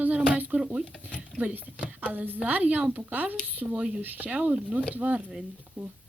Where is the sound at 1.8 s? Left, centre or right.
Right.